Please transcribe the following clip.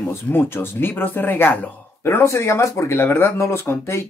Muchos libros de regalo. Pero no se diga más porque la verdad no los conté y